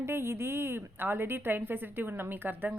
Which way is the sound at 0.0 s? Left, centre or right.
Right.